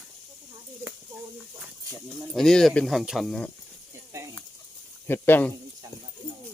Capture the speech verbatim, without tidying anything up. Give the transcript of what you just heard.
เห็ดนี้มัน อันนี้จะเป็นทางชันนะฮะ เห็ดแป้ง เห็ดแป้ง ชันมากพี่น้อง